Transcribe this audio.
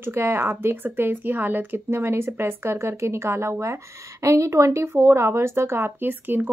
चुका है। आप देख सकते हैं इसकी हालत कितने मैंने इसे प्रेस कर करके निकाला हुआ है। एंड ये 24 आवर्स तक आपकी स्किन को।